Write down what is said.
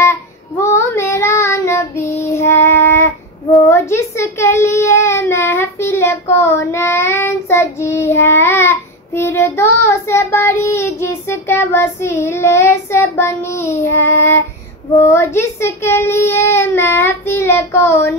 वो मेरा नबी है। वो जिसके लिए महफिल कौनैन सजी है, फिर दो से बड़ी जिसके वसीले से बनी है। वो जिसके लिए महफिल को।